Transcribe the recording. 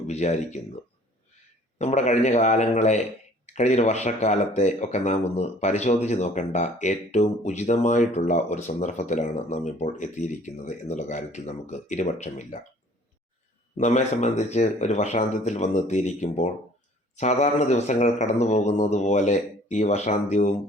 വിചാരിക്കുന്നു. നമ്മുടെ കഴിഞ്ഞ കാലങ്ങളെ, കഴിഞ്ഞൊരു വർഷക്കാലത്തെ ഒക്കെ നാം ഒന്ന് പരിശോധിച്ച് നോക്കേണ്ട ഏറ്റവും ഉചിതമായിട്ടുള്ള ഒരു സന്ദർഭത്തിലാണ് നാം ഇപ്പോൾ എത്തിയിരിക്കുന്നത് എന്നുള്ള കാര്യത്തിൽ നമുക്ക് ഇരുപക്ഷമില്ല. നമ്മെ സംബന്ധിച്ച് ഒരു വർഷാന്ത്യത്തിൽ വന്നെത്തിയിരിക്കുമ്പോൾ സാധാരണ ദിവസങ്ങൾ കടന്നു പോകുന്നത് പോലെ ഈ വർഷാന്ത്യവും.